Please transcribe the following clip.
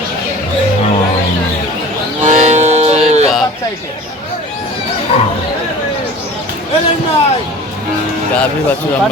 এই হচ্ছে গাভী বাছুর আমরা।